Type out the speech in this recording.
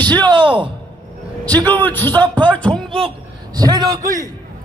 이시여, 지금은 주사파 종북 세력의